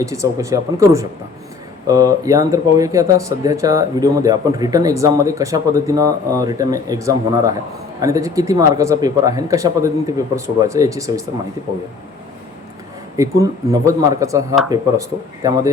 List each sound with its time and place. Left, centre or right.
0.0 s speech: centre
13.1 s speech: centre
15.4 s speech: centre